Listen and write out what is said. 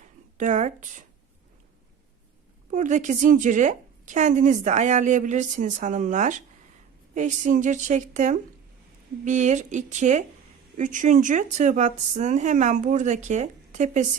4. Buradaki zinciri kendiniz de ayarlayabilirsiniz hanımlar. 5 zincir çektim. 1, 2, 3. Tığ battısının hemen buradaki tepesi.